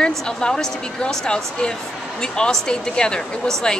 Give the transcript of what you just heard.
Allowed us to be Girl Scouts if we all stayed together. It was like